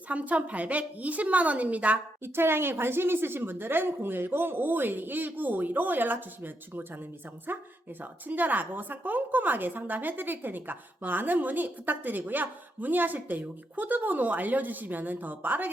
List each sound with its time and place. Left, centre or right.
0.1 s a woman's voice: centre
2.2 s a woman's voice: right